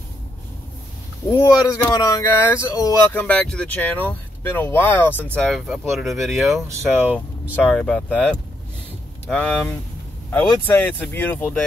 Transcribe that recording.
What is going on, guys? Welcome back to the channel. It's been a while since I've uploaded a video, so sorry about that. I would say it's a beautiful day.